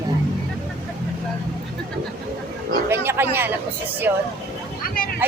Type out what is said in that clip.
Kanya-kanya na posisyon.